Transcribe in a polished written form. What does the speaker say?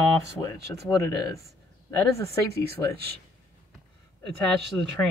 Off switch. That's what it is. That is a safety switch attached to the train.